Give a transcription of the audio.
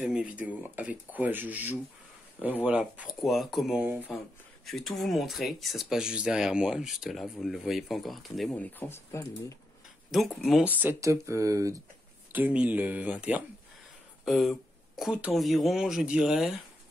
Mes vidéos, avec quoi je joue, voilà, pourquoi, comment, enfin, je vais tout vous montrer. Ça se passe juste derrière moi, juste là, vous ne le voyez pas encore. Attendez, mon écran, c'est pas allumé. Donc, mon setup 2021 coûte environ, je dirais,